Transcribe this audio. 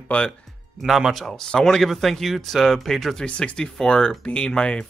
But not much else. I want to give a thank you to Pedro360 for being my